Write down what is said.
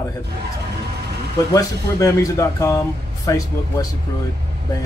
Of heads at a time. But WesleyPruittBandMusic.com, Facebook, Wesley Pruitt Band.